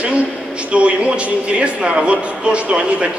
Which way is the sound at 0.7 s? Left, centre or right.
Right.